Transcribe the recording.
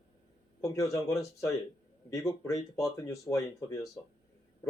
폼페이오 장관은 14일 미국 브레이트바트 뉴스와의 인터뷰에서.